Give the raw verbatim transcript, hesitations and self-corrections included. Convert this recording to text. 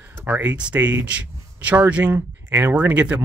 Our eight stage charging, and we're gonna get the